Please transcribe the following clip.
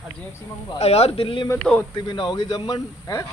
यार दिल्ली में तो होती भी ना होगी जम्मन है।